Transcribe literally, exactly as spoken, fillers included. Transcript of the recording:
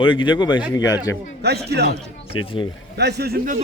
Oraya gidelim, ben şimdi geleceğim. Kaç kilo alacaksın? Zeytin. Ben sözümde.